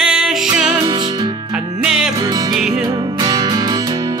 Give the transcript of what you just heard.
Confessions I never give.